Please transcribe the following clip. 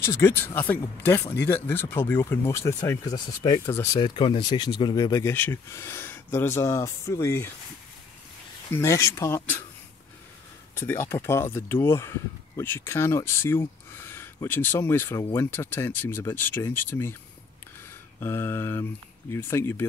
Which is good. I think we'll definitely need it. These will probably be open most of the time because I suspect, as I said, condensation is going to be a big issue. There is a fully mesh part to the upper part of the door which you cannot seal, which in some ways for a winter tent seems a bit strange to me. You'd think you'd be